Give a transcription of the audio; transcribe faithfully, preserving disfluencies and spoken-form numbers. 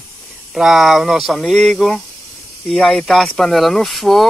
Para o nosso amigo. E aí tá as panelas no fogo.